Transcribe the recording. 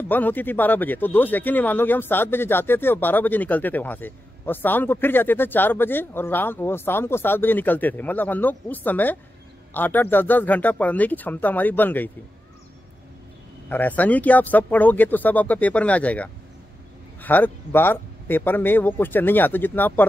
बंद होती थी 12 बजे। तो दोस्त यकीन नहीं मानोगे, हम 7 बजे जाते थे और 12 बजे निकलते थे वहाँ से, और शाम को फिर जाते थे 4 बजे और वो शाम को 7 बजे निकलते थे। मतलब हम लोग उस समय 8-8 10-10 घंटा पढ़ने की क्षमता हमारी बन गई थी। और ऐसा नहीं कि आप सब पढ़ोगे तो सब आपका पेपर में आ जाएगा, हर बार पेपर में वो क्वेश्चन नहीं आता जितना आप पढ़।